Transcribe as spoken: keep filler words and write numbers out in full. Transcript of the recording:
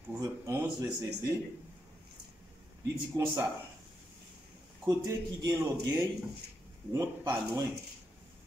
Pwovèb onz, vèsè de, li di konsa: Kote ki gen lògèy, wont pa lwen.